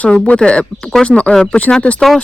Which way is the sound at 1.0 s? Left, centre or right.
Centre.